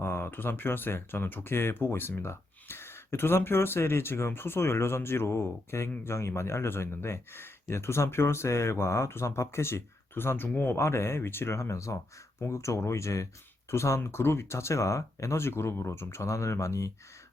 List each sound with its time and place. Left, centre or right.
0.0 s speech: left
10.8 s speech: left